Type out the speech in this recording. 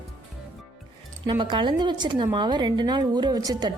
நம்ம கலந்து வச்சிருந்த மாவை 2 நாள் ஊற வச்சு.